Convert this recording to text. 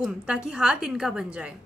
ताकि हाथ इनका बन जाए।